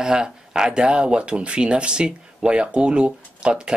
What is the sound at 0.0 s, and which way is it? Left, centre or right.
Speech, centre.